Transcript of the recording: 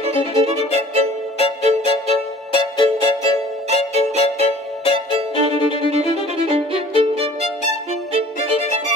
(no speech)